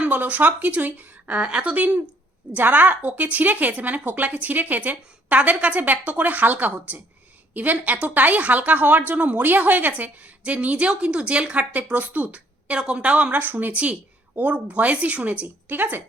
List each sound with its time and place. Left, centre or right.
0.0 s a woman's voice: right
11.7 s speech: right
13.7 s a woman's voice: right